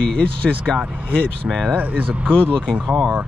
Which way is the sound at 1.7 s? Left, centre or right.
Right.